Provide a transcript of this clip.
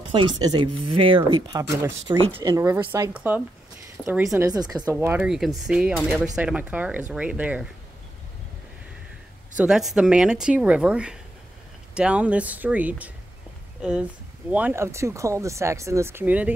Place is a very popular street in the Riverside Club. The reason is because the water you can see on the other side of my car is right there. So that's the Manatee River. Down this street is one of two cul-de-sacs in this community.